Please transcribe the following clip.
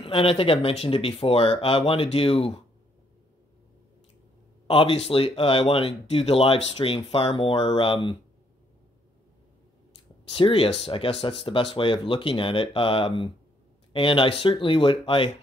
And I think I've mentioned it before. I want to do, obviously, I want to do the live stream far more serious. I guess that's the best way of looking at it. And I certainly would, I